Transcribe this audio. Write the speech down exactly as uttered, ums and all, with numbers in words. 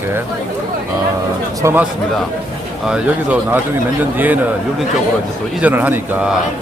어, 처음 왔습니다. 아, 여기도 나중에 몇 년 뒤에는 율린 쪽으로 이제 또 이전을 하니까.